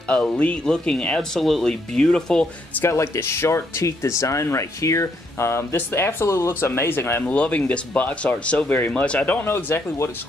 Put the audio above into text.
Elite, looking absolutely beautiful. It's got like this shark teeth design right here. This absolutely looks amazing. I'm loving this box art so very much. I don't know exactly what